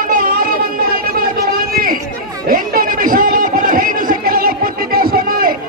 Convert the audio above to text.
600 అడుగుల దూరాన్ని 2 నిమిషాల 15 సెకండ్లలో పూర్తి చేసుకున్నాయి.